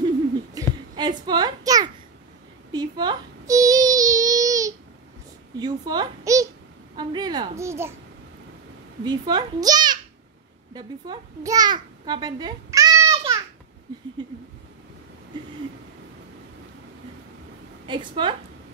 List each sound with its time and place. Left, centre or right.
0.6 s a sound: centre
2.7 s child singing: centre
5.6 s a sound: centre
9.0 s a child's voice: centre
13.1 s babbling: centre
17.8 s a woman's voice: centre